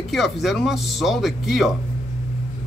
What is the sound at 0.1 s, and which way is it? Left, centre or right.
Speech, centre.